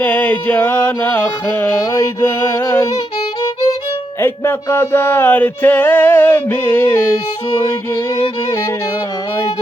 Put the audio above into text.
Cana kıydın. Ekmek kadar temiz, su gibi aydın.